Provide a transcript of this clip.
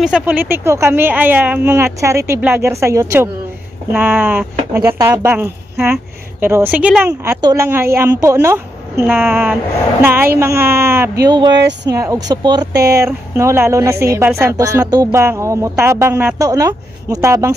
Sa politiko, kami ay mga charity vlogger sa YouTube na nagatabang, ha. Pero sige lang, ato lang nga iampo, no, na naay mga viewers nga og supporter, no, lalo na si Val Santos Matubang o mutabang nato, no, mutabang.